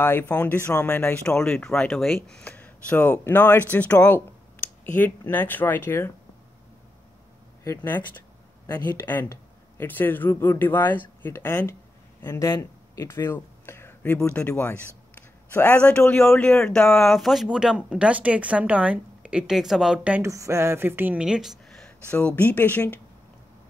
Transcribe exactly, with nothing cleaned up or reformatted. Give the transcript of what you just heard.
I found this ROM and I installed it right away. So now it's installed. Hit next right here, hit next, then hit end. It says reboot device, hit end, and then it will reboot the device. So as I told you earlier, the first boot up does take some time. It takes about ten to uh, fifteen minutes, so be patient.